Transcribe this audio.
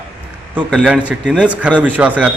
तो कल्याण शेट्टीनेच खरं विश्वासघात.